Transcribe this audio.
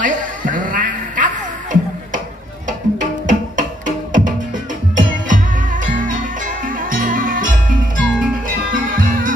Ayo berangkat.